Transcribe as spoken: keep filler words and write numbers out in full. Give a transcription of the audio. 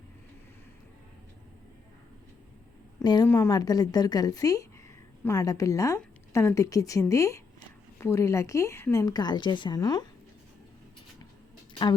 నేను మా మరదలు ఇద్దరు కలిసి, మా ఆడపిల్ల తను తిక్కిచ్చింది పూరీలకి, నేను కాల్ చేశాను. ఆ.